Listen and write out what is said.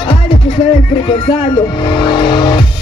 Айде последен припев заедно.